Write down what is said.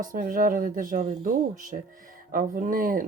Ми жарили, держали довше, а вони.